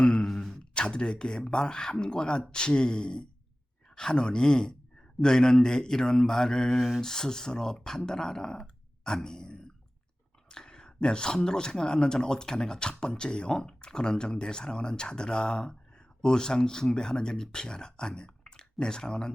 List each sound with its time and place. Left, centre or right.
0.0 s beatboxing: left
0.3 s a man's voice: centre